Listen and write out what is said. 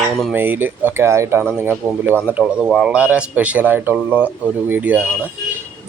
3 mail ഒക്കെ ആയിട്ടാണ് നിങ്ങൾക്ക് മുമ്പിൽ വന്നിട്ടുള്ളത്. വളരെ സ്പെഷ്യലായിട്ടുള്ള ഒരു വീഡിയോ ആണ്.